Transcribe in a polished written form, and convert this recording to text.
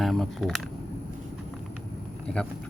มาปลูก นะครับ